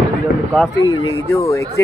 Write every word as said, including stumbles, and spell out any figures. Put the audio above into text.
ಇಲ್ಲೊಂದು ಕಾಫಿ ಇದು ಎಕ್ಸಿಟ್.